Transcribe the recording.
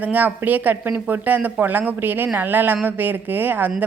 அப்படியே கட் பண்ணி போட்டு அந்த பொடலங்காய் பொரியலே நல்லா இல்லாமல் போயிருக்கு. அந்த.